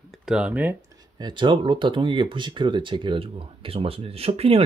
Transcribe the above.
그 다음에 저압 로타 동액의 부식 피로 대책 해가지고 계속 말씀드렸는데, 쇼피닝을